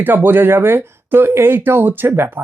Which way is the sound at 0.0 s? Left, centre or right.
Right.